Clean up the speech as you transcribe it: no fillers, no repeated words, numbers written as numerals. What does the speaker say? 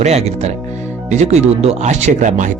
ಆಗಿರ್ತಾರೆ. ನಿಜಕ್ಕೂ ಇದು ಒಂದು ಆಶ್ಚರ್ಯಕರ ಮಾಹಿತಿ.